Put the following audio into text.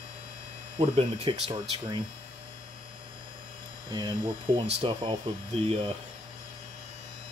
Would have been the kickstart screen. And we're pulling stuff off of the